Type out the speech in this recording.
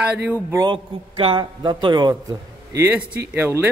O bloco K da Toyota. Este é o